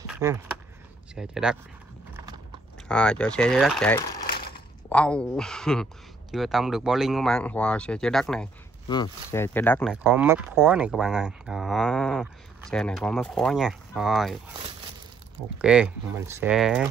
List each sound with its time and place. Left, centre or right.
0.0 s speech: centre
2.9 s speech: centre
4.3 s a sound: left
4.8 s speech: centre
15.6 s speech: centre